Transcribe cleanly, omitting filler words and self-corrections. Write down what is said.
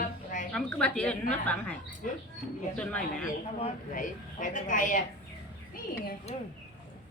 แล้วมันก็มาจีเอ็นมาฝังให้ ปลูกต้นไม้ไหม ไหนไหนตะไคร้อ่ะ นี่ไง